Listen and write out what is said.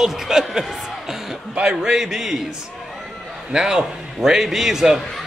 Goodness by Ray Bees. Now, Ray Bees of